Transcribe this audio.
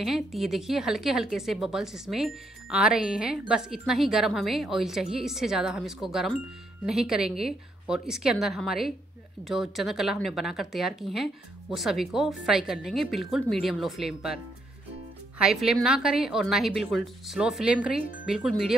हैं। ये देखिए हल्के हल्के से बबल्स इसमें आ रहे हैं। बस इतना ही गर्म हमें ऑयल चाहिए, इससे ज़्यादा हम इसको गर्म नहीं करेंगे। और इसके अंदर हमारे जो चंद्रकला हमने बनाकर तैयार की हैं वो सभी को फ्राई कर लेंगे बिल्कुल medium low flame पर। हाई फ्लेम ना करें और ना ही बिल्कुल स्लो फ्लेम करें, बिल्कुल मीडियम।